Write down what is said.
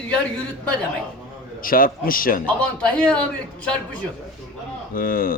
Milyar yürütme demek. Çarpmış yani. Avantayı abi çarpıcı. Hı.